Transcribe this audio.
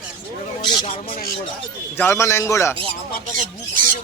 German Angora.